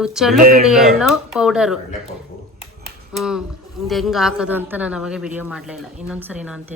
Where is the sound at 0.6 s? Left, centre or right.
Centre.